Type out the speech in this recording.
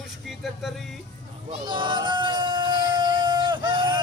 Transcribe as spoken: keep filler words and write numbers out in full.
خشکی تے تری۔